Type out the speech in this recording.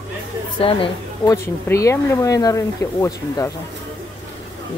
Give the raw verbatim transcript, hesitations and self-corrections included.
Цены очень приемлемые на рынке, очень даже.